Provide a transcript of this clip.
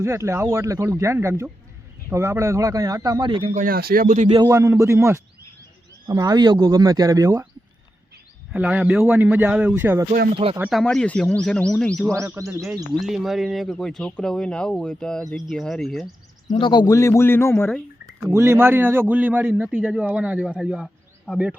છે, એટલે આવો એટલે થોડુંક ધ્યાન રાખજો. તો હવે આપણે થોડાક અહીંયા આટા મારીએ, કેમ કે અહીંયા છે બધું બેહવાનું ને બધું મસ્ત. અમે આવી શકો ગમે ત્યારે બેહવા, એટલે અહીંયા બેહવાની મજા આવે એવું છે. હવે તોય અમે થોડાક આટા મારીએ છીએ, હું છે ને હું નહીં જોવા. મારે કદાચ ગઈ ગુલ્લી મારીને કે કોઈ છોકરા હોય ને આવવું હોય તો આ જગ્યા સારી છે. હું તો કહું ગુલ્લી બુલ્લી ન મરાય. ગુલ્લી મારીને જો, ગુલ્લી મારીને નતીજા જો આવવાના જેવા થાય. જો આ બેઠો.